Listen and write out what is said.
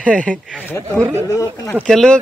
ᱪᱟᱹᱞᱩ ᱟᱠᱟᱱᱟ᱾ ᱪᱟᱹᱞᱩ᱾